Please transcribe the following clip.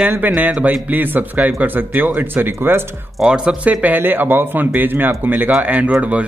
Channel पे नए हैं तो भाई प्लीज सब्सक्राइब कर सकते हो, it's a request. और सबसे पहले about phone page में आपको मिलेगा एंड्रॉइड वर्जन।